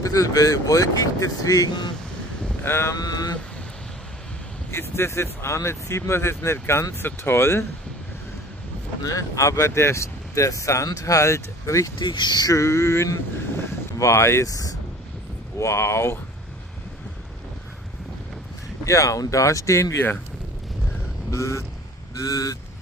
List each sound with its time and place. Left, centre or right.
0.0 s speech: left
2.6 s speech: left
2.9 s speech: left
4.6 s speech: left
9.0 s speech: left
12.2 s speech: left
12.5 s speech: left
15.6 s speech: left
18.9 s speech: left
21.3 s speech: left
22.2 s speech: left